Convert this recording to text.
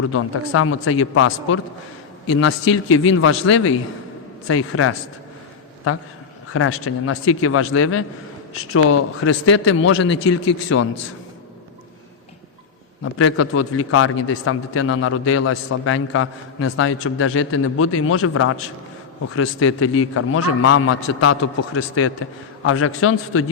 Кордон. Так само це є паспорт, і настільки він важливий, цей хрест, так? Хрещення, настільки важливе, що хрестити може не тільки ксьондз. Наприклад, от в лікарні десь там дитина народилась, слабенька, не знаю, чи буде жити, не буде, і може врач охрестити, лікар, може мама чи тато похрестити. А вже ксьондз тоді.